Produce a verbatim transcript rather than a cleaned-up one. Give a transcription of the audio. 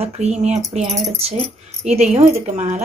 க்ரீமியாக அப்படி ஆயிடுச்சு. இதையும் இதுக்கு மேலே.